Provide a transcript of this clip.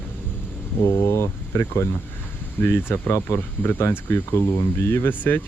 О, прикольно. Дивіться, прапор Британської Колумбії висить.